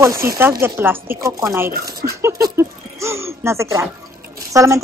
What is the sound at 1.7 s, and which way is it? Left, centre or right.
Speech, right.